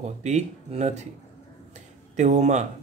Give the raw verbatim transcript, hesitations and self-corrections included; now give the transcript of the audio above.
હોતી નથી. તેઓમાં.